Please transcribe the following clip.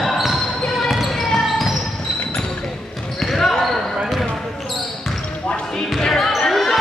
Watch deep there.